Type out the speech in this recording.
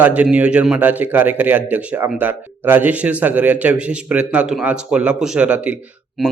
राज्य नियोजन मंडळाचे कार्यकारी अध्यक्ष आमदार राजेश क्षीरसागर यांच्या विशेष प्रयत्नातून आज कोल्हापूर शहरातील.